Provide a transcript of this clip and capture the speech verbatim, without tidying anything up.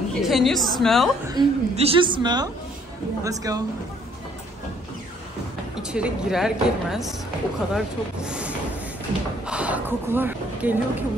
Can you smell? Did you smell? Let's go. İçeri girer girmez o kadar çok kokular geliyor ki.